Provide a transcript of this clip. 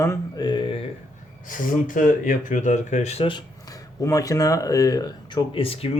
Sızıntı yapıyordu arkadaşlar. Bu makine çok eski bir